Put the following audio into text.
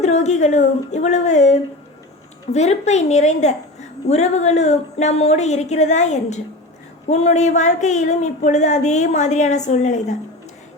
துரோகிகளும் இவ்வளவு வெறுப்பை நிறைந்த உறவுகளும் நம்மோடு இருக்கிறதா என்று. உன்னுடைய வாழ்க்கையிலும் இப்பொழுது அதே மாதிரியான சூழ்நிலை தான்.